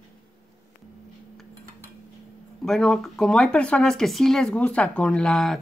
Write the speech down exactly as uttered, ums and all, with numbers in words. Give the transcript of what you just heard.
Bueno, como hay personas que sí les gusta con la,